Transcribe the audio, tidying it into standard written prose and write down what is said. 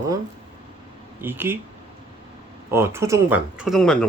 2기? 초중반.